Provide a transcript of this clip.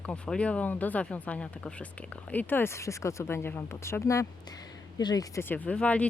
Foliową do zawiązania tego wszystkiego. I to jest wszystko, co będzie Wam potrzebne. Jeżeli chcecie wywalić.